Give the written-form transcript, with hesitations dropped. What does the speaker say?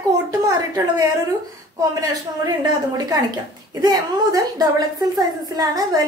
Coat മാറിയിട്ടുള്ള വേറൊരു കോമ്പിനേഷനും കൂടി ഉണ്ട്, അതും കൂടി കാണിക്കാം. ഇത് എം മുതൽ XXL സൈസസിലാണ്.